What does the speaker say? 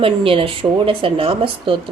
ಸುಬ್ರಹ್ಮಣ್ಯನ ಷೋಡಶ ನಾಮಸ್ತೋತ್ರ.